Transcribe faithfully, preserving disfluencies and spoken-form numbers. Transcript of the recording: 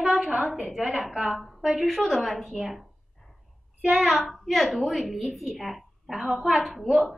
方程解决两个未知数的问题。先要阅读与理解，然后画图。